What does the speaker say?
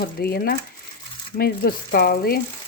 Година. Ми достали.